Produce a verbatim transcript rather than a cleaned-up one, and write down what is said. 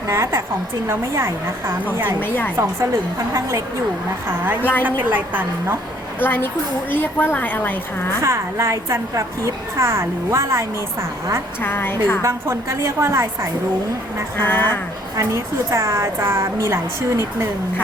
นะแต่ของจริงเราไม่ใหญ่นะคะ ของจริงไม่ใหญ่ สองสลึงค่อนข้างเล็กอยู่นะคะยิ่งถ้าเป็นลายตันเนาะ ลายนี้คุณอูเรียกว่าลายอะไรคะ ค่ะ ลายจันกระพริบค่ะ หรือว่าลายเมษา ใช่ หรือ ค่ะ บางคนก็เรียกว่าลายสายรุ้งนะคะ อ่า อันนี้คือจะจะมีหลายชื่อนิดนึง